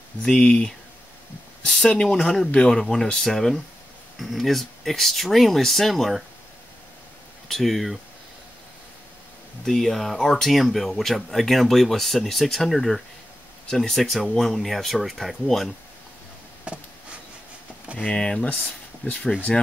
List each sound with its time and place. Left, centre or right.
0.2 s speech: centre
7.4 s speech: centre
9.7 s speech: centre
16.7 s a sound: right
18.0 s speech: centre
19.0 s speech: left
19.5 s speech: centre